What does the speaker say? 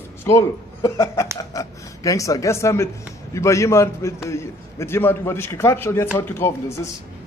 Skål. Gangster, gestern mit jemand über dich gequatscht und jetzt heute getroffen. Das ist.